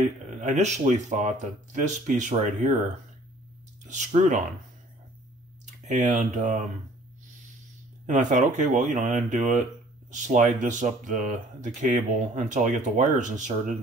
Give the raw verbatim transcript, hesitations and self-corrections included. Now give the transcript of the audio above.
I initially thought that this piece right here screwed on, and um, and I thought, okay, well, you know, I undo it, slide this up the, the cable until I get the wires inserted.